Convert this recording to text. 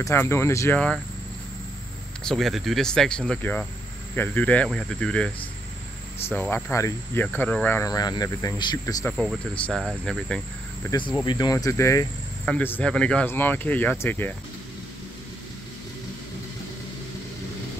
Time doing this yard. So we have to do this section. Look, y'all, we got to do that. We have to do this. So I probably, yeah, cut it around and around and everything, and shoot this stuff over to the sides and everything. But this is what we're doing today. This is Heavenly Gardens Lawn Care. Y'all take care.